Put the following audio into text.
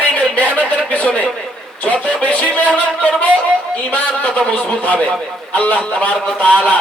মেহনতের পিছনে যত বেশি মেহনত করব ঈমান তত মজবুত হবে। আল্লাহ তাবারক ওয়া তাআলা।